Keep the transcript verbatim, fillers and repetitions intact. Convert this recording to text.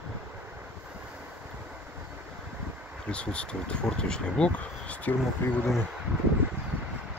Присутствует форточный блок с термоприводами.